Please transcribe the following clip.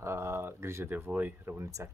Grijă de voi, rămâneți.